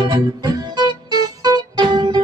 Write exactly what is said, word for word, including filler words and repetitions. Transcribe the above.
(no speech)